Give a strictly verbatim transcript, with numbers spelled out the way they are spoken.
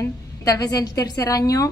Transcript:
Tal vez el tercer año.